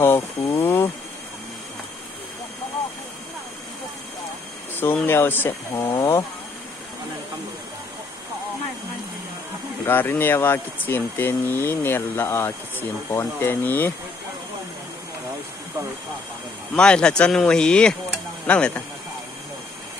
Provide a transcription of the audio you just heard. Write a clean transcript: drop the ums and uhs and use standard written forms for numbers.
Ho khu. Song neo sep ho. Gari neo a kichim teni, nel la a kichim pon teni. Mai lha chanu hi. Nang ve ta.